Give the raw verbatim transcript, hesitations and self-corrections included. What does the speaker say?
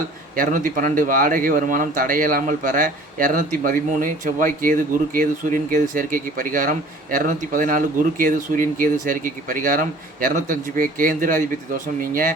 இரநூத்தி பன்னெண்டு வாடகை வருமானம் தடையில்லாமல் பெற. இரநூத்தி பதிமூணு செவ்வாய் கேது குரு கேது சூரியன் கேது சேர்க்கைக்கு பரிகாரம். இரநூத்தி பதினாலு குரு கேது சூரியன் கேது சேர்க்கைக்கு பரிகாரம். இரநூத்தஞ்சு பே கேந்திராதிபதி தோஷம் நீங்கள்.